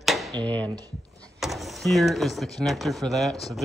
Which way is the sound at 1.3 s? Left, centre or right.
Centre.